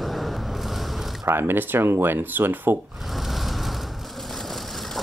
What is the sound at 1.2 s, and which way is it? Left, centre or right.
Speech, right.